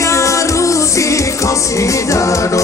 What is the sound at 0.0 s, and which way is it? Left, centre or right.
Music, left.